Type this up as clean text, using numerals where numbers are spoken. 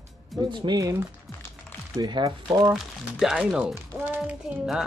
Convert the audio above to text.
Which means we have 4 dino. 1, 2,